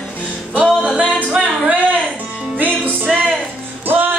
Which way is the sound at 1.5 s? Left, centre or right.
Right.